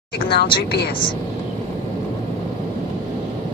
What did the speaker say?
Сигнал GPS.